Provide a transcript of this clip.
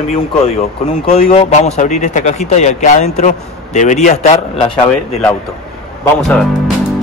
Envío un código. Con un código vamos a abrir esta cajita y acá adentro debería estar la llave del auto. Vamos a ver.